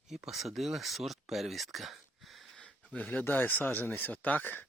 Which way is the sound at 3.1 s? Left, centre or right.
Left.